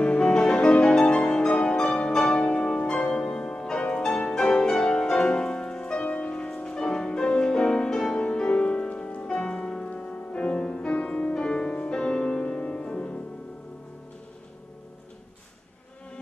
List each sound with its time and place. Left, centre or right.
0.0 s music: centre